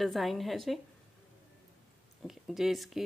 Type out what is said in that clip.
Design है जी। ये इसकी।